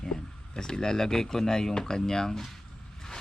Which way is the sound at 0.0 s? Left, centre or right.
Left.